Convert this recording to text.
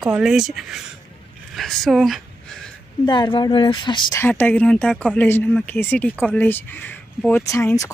College. So Dharwad ಒಳಗೆ first start ಆಗಿರುವಂಥ college ನಮ್ಮ KCT college, both science.